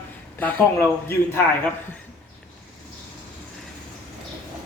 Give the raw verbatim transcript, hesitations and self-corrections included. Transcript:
ตากล้องเรายืนถ่ายครับ